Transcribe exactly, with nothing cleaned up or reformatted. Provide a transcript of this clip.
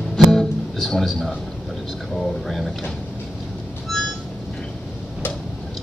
This one is not, but it's called Ramekin.